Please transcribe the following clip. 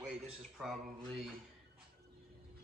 Wait, this is probably